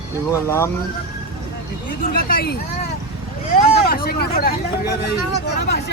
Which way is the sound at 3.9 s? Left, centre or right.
Left.